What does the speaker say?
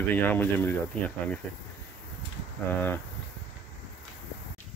यहाँ मुझे मिल जाती हैं आसानी से।